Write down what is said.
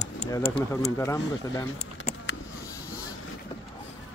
यहाँ देख्न सक्नुहुन्छ, राम्रो छ ड्याम।